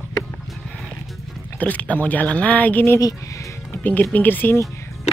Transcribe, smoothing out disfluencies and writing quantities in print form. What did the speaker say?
Terus kita mau jalan lagi nih di pinggir-pinggir sini.